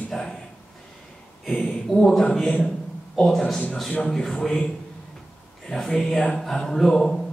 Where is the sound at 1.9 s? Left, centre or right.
Centre.